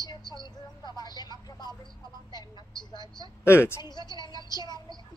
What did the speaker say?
Tanıdığım da var. Benim akrabalarım falan da emlakçı zaten. Evet. Hani zaten emlakçıya vermek.